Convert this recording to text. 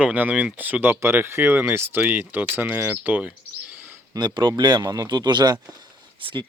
Ну, він сюди перехилений стоїть, то це не той, не проблема. Ну, тут уже скільки.